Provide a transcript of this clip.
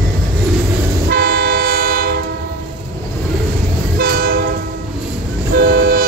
(no speech)